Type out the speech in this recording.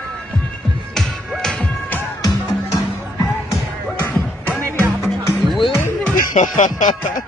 Maybe I'll.